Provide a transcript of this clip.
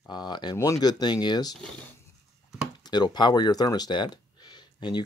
And one good thing is it'll power your thermostat, and you